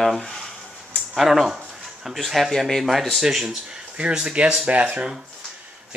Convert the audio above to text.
I don't know. I'm just happy I made my decisions. Here's the guest bathroom.